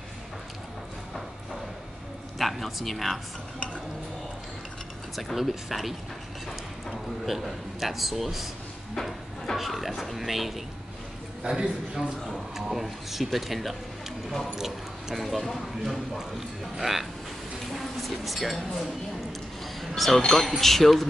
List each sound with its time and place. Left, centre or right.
2.3 s speech: centre
5.1 s speech: centre
8.9 s a sound: centre
9.6 s speech: centre
11.4 s a man's voice: centre
12.3 s speech: centre
19.6 s a sound: centre
20.3 s speech: centre